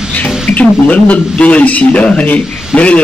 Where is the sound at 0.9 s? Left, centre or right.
Left.